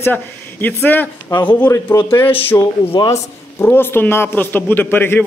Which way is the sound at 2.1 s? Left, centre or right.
Left.